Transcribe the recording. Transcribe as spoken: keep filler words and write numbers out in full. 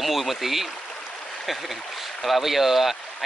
Mùi một tí. Và bây giờ.